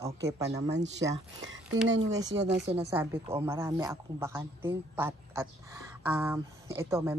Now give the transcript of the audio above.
Okay pa naman siya. Tingnan nyo guys, yun ang sinasabi ko. Oh, marami akong bakanting pot at ito may